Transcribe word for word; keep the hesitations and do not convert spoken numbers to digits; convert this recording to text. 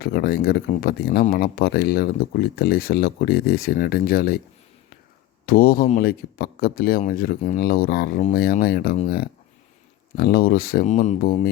கடை எங்கே இருக்குதுன்னு பார்த்தீங்கன்னா, மணப்பாறையிலேருந்து குளித்தலை செல்லக்கூடிய தேசிய நெடுஞ்சாலை தோகமலைக்கு பக்கத்துலேயே அமைஞ்சிருக்குங்க. நல்ல ஒரு அருமையான இடங்க. நல்ல ஒரு செம்மண் பூமி.